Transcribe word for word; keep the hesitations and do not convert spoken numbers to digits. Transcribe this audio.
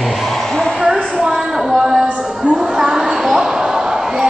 Yung first one was Gu Family Book.